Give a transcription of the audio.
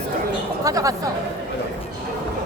가져갔어.